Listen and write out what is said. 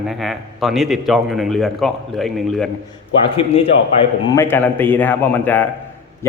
นะฮะตอนนี้ติดจองอยู่1เรือนก็เหลืออีก1เรือน กว่าคลิปนี้จะออกไปผมไม่การันตีนะครับ ว่ามันจะ